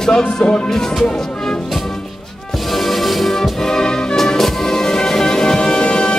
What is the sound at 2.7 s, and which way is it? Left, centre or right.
Music, centre.